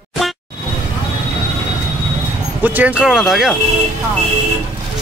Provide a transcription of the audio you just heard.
कुछ चेंज करवाना था क्या? हाँ।